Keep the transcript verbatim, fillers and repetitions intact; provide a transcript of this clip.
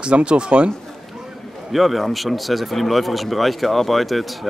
Insgesamt so freuen? Ja, wir haben schon sehr, sehr viel im läuferischen Bereich gearbeitet.